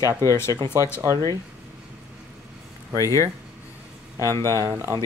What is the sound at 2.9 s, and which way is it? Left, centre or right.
Speech, left.